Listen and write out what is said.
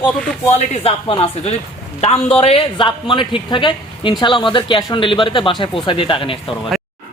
কতটুকু কোয়ালিটি জাতমান আছে, যদি দাম দরে জাত মানে ঠিক থাকে ইনশাল্লাহ ওনাদের ক্যাশ অন ডেলিভারিতে বাসায় পৌঁছায় দিয়ে টাকা নিয়ে আসতে পারবো।